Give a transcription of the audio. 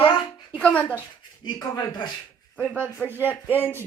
I komentarz. I komentarz. 5.